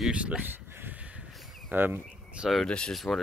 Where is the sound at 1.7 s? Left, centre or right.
Right.